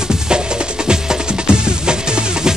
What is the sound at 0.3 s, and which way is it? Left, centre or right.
Music, right.